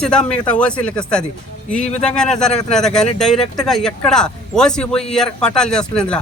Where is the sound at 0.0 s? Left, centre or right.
Centre.